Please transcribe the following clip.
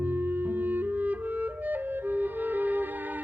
(no speech)